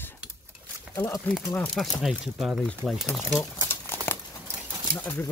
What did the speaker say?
A lot of people are fascinated by these places, but not everybody.